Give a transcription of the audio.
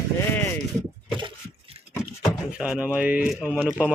Hey! Sana may umano pa.